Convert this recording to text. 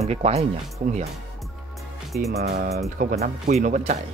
Cái quái gì nhỉ, không hiểu. Khi mà không cần nắp quy nó vẫn chạy.